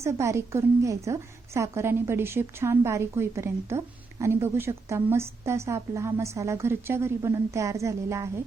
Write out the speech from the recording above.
असं बारीक करून घ्यायचं, साखर आणि बडीशेप छान बारीक होईपर्यंत. आणि बघू शकता, मस्त असा आपला हा मसाला घरच्या घरी बनवून तयार झालेला आहे.